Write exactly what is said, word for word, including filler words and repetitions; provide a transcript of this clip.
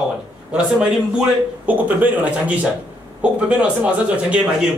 Wanasema elimu bure, huku pembeni wanachangisha. Huku pembeni wanasema wazazi wachangie majengo.